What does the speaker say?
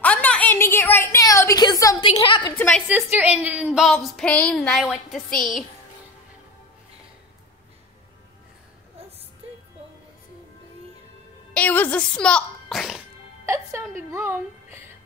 I'm not ending it right now because something happened to my sister and it involves pain and I went to see. A stick was It was a small... That sounded wrong.